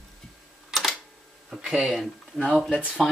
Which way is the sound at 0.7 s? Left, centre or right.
Centre.